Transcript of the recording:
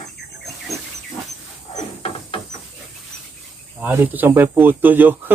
Tadi itu sampai putus, Jo.